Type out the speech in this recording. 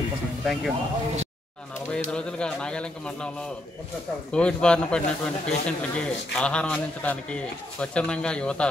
Thank you. 45 రోజులుగా నాగాయలంక మండలంలో Covid బారిన పడినటువంటి పేషెంట్లకి ఆహారం అందించడానికి స్వచ్ఛందంగా యువత.